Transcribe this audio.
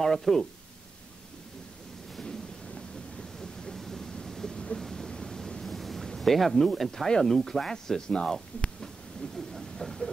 Too. They have entire new classes now.